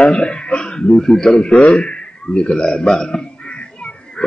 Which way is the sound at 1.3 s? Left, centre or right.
Left.